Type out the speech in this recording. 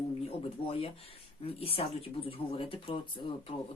Обидвоє, і сядуть і будуть говорити про.